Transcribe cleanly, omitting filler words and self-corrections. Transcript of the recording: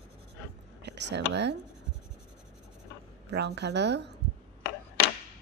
Pack 7, brown color.